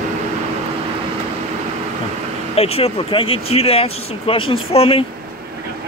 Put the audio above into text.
Hey, Trooper, can I get you to answer some questions for me?